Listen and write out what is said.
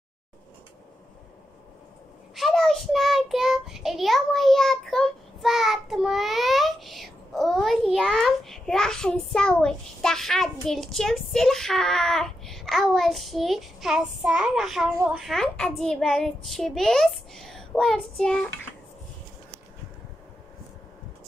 هلو، شلونكم؟ اليوم وياكم فاطمة، واليوم راح نسوي تحدي الشيبس الحار. أول شي هسه راح أروح أجيب الشيبس وارجع.